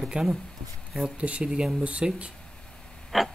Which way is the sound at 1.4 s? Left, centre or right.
Right.